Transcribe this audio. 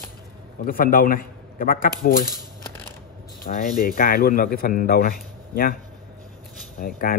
Còn cái phần đầu này các bác cắt vô đây. Đấy, để cài luôn vào cái phần đầu này nhá. Đấy, cài.